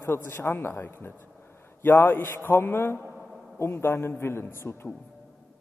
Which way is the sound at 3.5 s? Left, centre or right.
Left.